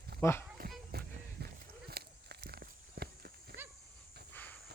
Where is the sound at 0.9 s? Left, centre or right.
Right.